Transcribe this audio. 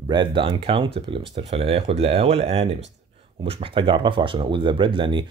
Bread ده uncountable يا مستر، فلا ياخد لا a ولا an يا مستر، ومش محتاج أعرفه عشان أقول the bread، لاني.